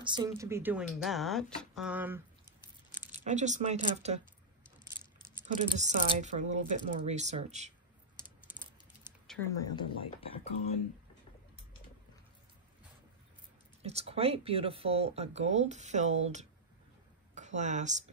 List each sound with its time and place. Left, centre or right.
0.0 s speech: centre
3.1 s speech: right
5.5 s speech: right
8.5 s typing: centre
9.3 s speech: centre
13.8 s speech: right